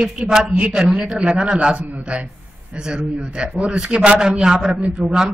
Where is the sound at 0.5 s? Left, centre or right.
Right.